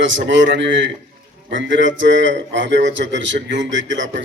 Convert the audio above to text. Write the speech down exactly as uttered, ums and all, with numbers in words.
समोर आणि मंदिराचं, महादेवाचं दर्शन घेऊन देखील आपण.